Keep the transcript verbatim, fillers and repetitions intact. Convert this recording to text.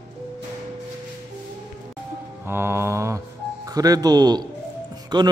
아, 그래도 끈을.